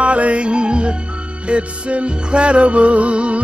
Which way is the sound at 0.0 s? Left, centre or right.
Right.